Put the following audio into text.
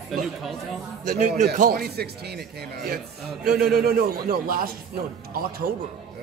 The new Cult album? The new Cult. 2016 it came out. Yeah. No, October.